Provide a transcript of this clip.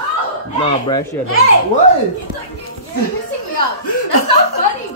Nah, bro, actually I don't. Hey! What? You're pissing me off. That's not funny.